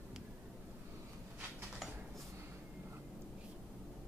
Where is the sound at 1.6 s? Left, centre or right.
Centre.